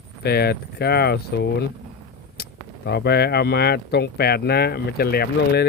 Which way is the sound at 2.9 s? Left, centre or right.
Left.